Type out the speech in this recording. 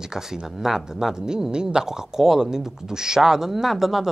De cafeína, nada, nada, nem da Coca-Cola, nem do chá, nada, nada.